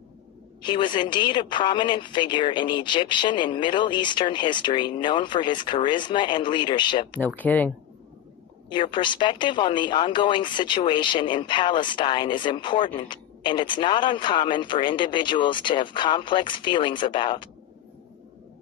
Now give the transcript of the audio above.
He was indeed a prominent figure in Egyptian and Middle Eastern history, known for his charisma and leadership. No kidding. Your perspective on the ongoing situation in Palestine is important, and it's not uncommon for individuals to have complex feelings about.